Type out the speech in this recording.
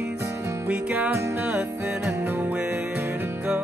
We got nothing and nowhere to go.